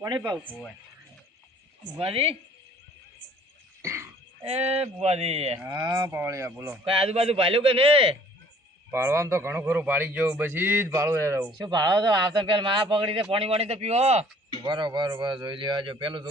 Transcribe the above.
કોને પાવ? ભુવાજી, એ ભુવાજી. હા પાવળિયા, બોલો. કઈ આજુબાજુ ભાલ્યું કે નહીં? પાળવામાં તો ઘણું ખરું પાળી ગયો, પછી જ પાળું રે રહું. શું ભાળો તો આવતા પેલા માં પકડી દે, પાણી વાણી તો પીવો. બરોબર બરોબર, જોઈ લેવા જો પેલું.